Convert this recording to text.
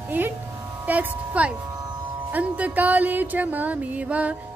8, text 5. Antakale cha mameva.